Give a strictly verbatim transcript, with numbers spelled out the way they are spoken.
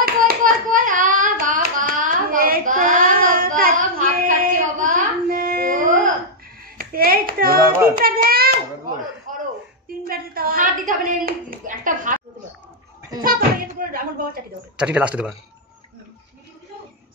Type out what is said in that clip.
কই কই কই আ বাবা বাবা বাবা ভাত খাচ্ছে বাবা। ও এই তো তিনবার দাও, ধরো ধরো, তিনবার দিতে হয়। ভাত দিতে হবে না, এমনি একটা ভাত। সব করে আমার বাবা চাটি দেবো। চাটনিটা লাস্টে দেবা।